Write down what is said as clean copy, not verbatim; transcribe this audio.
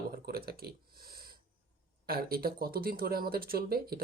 ব্যবহার করে থাকি। আর এটা কতদিন ধরে আমাদের চলবে এটা।